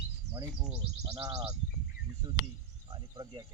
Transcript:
मणिपूर, अनाहत, विशुद्धी आणि प्रज्ञा.